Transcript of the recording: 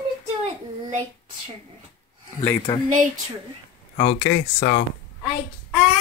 Do it later. Later. Later. Okay, so I.